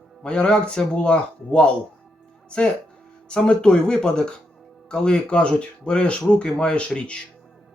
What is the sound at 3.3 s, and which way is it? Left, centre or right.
Speech, centre.